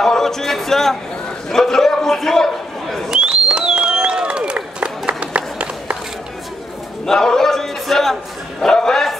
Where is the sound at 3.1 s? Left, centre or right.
Centre.